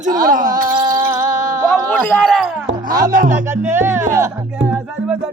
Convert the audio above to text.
உன் வீட்டுக்காரன். ஆமாண்டா கண்ணு. சர்வ.